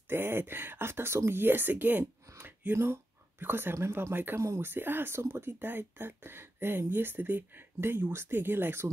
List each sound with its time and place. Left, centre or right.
0.1 s speech: right
2.2 s a sound: right
2.7 s speech: right